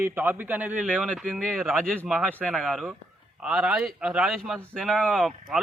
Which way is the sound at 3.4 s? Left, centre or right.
Centre.